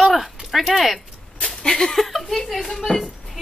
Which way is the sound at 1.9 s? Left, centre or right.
Centre.